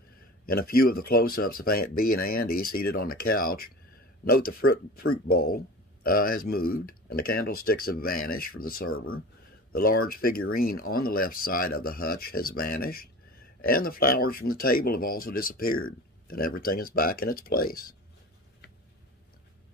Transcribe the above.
In a few of the close-ups of Aunt Bee and Andy seated on the couch, note the fruit bowl has moved, and the candlesticks have vanished from the server. The large figurine on the left side of the hutch has vanished, and the flowers from the table have also disappeared, and everything is back in its place.